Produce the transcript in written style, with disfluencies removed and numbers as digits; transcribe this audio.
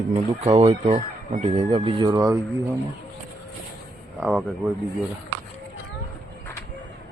દુખાવો હોય તો મટી જાય. બીજોરો આવી ગયો આમાં. આવા કંઈક હોય બીજોરા.